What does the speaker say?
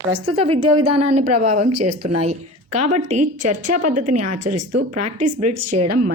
ప్రస్తుత విద్యా విధానాన్ని ప్రభావం చేస్తున్నాయి. కాబట్టి చర్చా పద్ధతిని ఆచరిస్తూ ప్రాక్టీస్ బిట్స్ చేయడం.